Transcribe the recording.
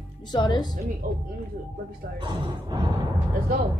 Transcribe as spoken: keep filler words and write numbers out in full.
You saw this? Let me, oh, let me do it. Let me start. Let's go.